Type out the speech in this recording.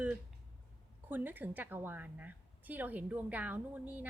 คุณนึกถึงจักรวาลนะ ที่เราเห็นดวงดาวนู่นนี่